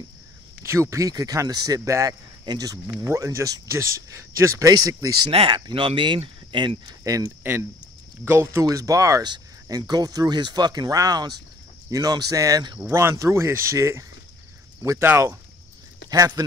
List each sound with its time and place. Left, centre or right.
0.6 s speech: right
3.1 s speech: right
5.2 s speech: right
7.0 s speech: right
8.3 s speech: right
9.7 s speech: right
12.9 s speech: right
16.4 s speech: right